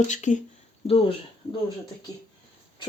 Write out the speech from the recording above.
Дуже, дуже такі.